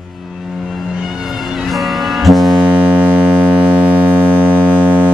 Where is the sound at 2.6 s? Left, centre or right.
Right.